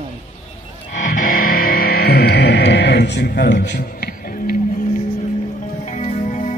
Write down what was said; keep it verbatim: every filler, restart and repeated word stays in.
Hello, hello, hello, hello, check, hello, check.